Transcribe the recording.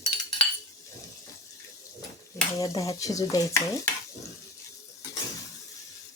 या दह्यात शिजू द्यायचं आहे.